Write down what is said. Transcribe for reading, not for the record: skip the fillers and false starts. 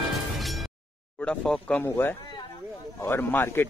थोड़ा फॉग कम हुआ है और मार्केट।